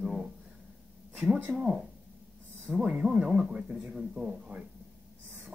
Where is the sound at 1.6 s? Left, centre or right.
Right.